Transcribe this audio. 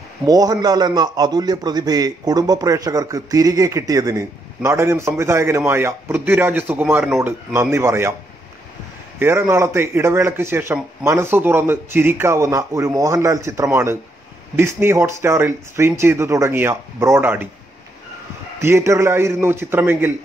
മോഹൻലാൽ എന്ന അതുല്യ പ്രതിഭയെ കുടുംബ പ്രേക്ഷകർക്ക് തിരികെ കിട്ടിയതിന് നടനും സംവിധായകനുമായ പൃഥ്വിരാജ് സുകുമാരനോട് നന്ദി പറയാം. ഏറെ നാളത്തെ ഇടവേളയ്ക്ക് ശേഷം മനസ്സു തുറന്ന് ചിരിക്കാവുന്ന ഒരു മോഹൻലാൽ ചിത്രമാണ് ഡിസ്നി ഹോട്ട്സ്റ്റാറിൽ സ്ട്രീം ചെയ്തു തുടങ്ങിയ ബ്രോഡാഡി. തിയേറ്ററിലായിരുന്നു ചിത്രമെങ്കിൽ.